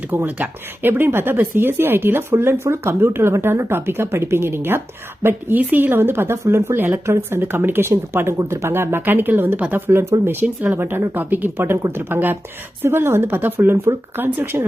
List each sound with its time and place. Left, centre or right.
0.1 s speech: right
10.0 s speech: right
10.4 s speech: centre
10.8 s speech: right